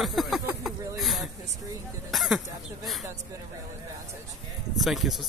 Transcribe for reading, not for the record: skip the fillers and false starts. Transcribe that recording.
For people who really love history and get into the depth of it, that's been a real advantage. Thank you.